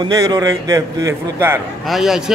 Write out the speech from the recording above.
Negro de disfrutar. Ay, ay,